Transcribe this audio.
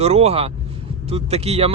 Дорога. Тут такі ями.